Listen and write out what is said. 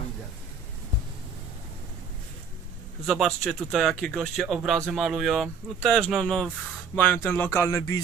Zobaczcie tutaj, jakie goście obrazy malują. No też no mają ten lokalny biznes.